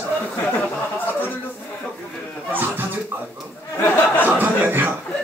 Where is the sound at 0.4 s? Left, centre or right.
Left.